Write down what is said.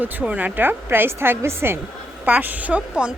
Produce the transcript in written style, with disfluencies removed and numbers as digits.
হচ্ছে ওড়নাটা, প্রাইস থাকবে সেম 550।